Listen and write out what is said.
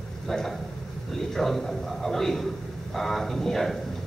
like literally a week in here.